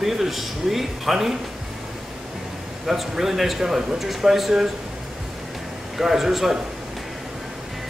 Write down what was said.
Beef is sweet, honey. That's some really nice kind of like winter spices. Guys, there's like